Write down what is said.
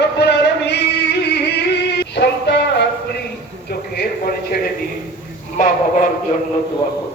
রব্বুল আলামিন সন্তানগুলি চোখের পানি ছেড়ে দিয়ে মা বাবার জন্য দোয়া।